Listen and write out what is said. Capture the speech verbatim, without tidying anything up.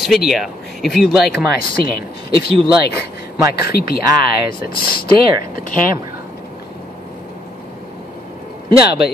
Video, if you like my singing, if you like my creepy eyes that stare at the camera. No, but